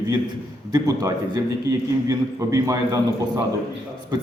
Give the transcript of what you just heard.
Від депутатів, завдяки яким він обіймає дану посаду.